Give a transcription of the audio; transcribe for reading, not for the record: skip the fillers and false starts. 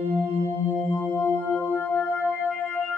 (no speech)